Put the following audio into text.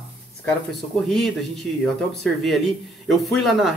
Esse cara foi socorrido, eu até observei ali. Eu fui lá na